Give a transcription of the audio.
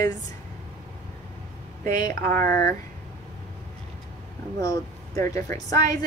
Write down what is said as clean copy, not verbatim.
They are a little, they're different sizes.